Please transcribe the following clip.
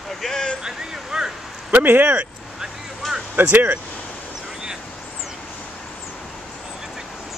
Again. I think it worked. Let me hear it. I think it worked. Let's hear it. Do it again.